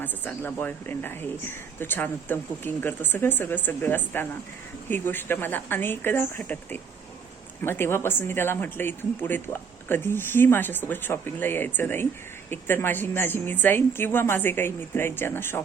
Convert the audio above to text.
माझा चांगला बॉयफ्रेंड आहे, तो छान उत्तम कुकिंग करतो, सगळं सगळं सगळं असताना ही गोष्ट मला अनेकदा खटकते. मग तेव्हापासून मी त्याला म्हटलं, इथून पुढे तू कधीही माझ्यासोबत शॉपिंगला यायचं नाही. एकतर माझी माझी मी जाईन किंवा माझे काही मित्र आहेत ज्यांना शॉपिंग.